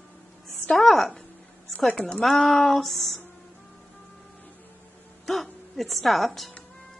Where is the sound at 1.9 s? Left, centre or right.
Left.